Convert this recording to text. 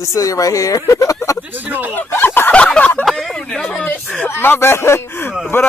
Cecilia right here. My bad. But.